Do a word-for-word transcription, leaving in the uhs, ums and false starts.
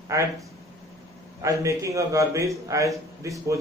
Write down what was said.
As, as making a garbage as disposal.